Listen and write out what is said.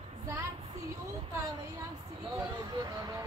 زرد سیو قهوه‌ای هم سیو.